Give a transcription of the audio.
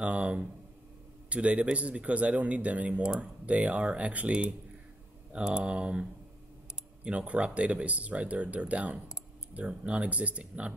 two databases because I don't need them anymore. They are actually corrupt databases, right? They're down. They're non-existing, not